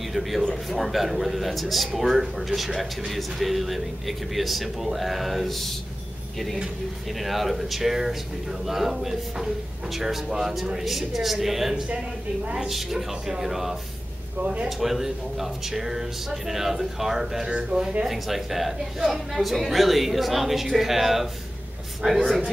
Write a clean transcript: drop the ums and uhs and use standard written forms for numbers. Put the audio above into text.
You to be able to perform better, whether that's in sport or just your activities of daily living. It could be as simple as getting in and out of a chair. So we do a lot with chair squats or a sit to stand, which can help you get off the toilet, off chairs, in and out of the car better, things like that. So really, as long as you have a floor.